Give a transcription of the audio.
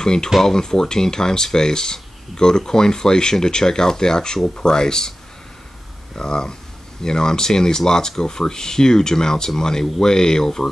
Between 12 and 14 times face. Go to Coinflation to check out the actual price. You know, I'm seeing these lots go for huge amounts of money, way over